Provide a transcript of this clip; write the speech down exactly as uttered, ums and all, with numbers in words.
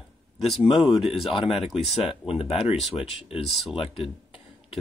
This mode is automatically set when the battery switch is selected to